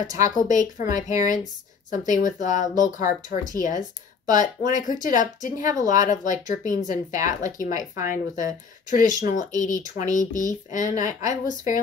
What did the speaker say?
A taco bake for my parents, something with low carb tortillas. But when I cooked it up, didn't have a lot of like drippings and fat like you might find with a traditional 80-20 beef. And I was fairly